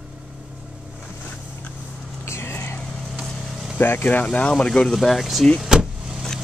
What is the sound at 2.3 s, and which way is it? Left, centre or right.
Vehicle, left.